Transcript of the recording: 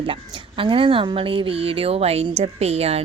അങ്ങനെ നമ്മൾ ഈ video wind up ചെയ്യാണ്.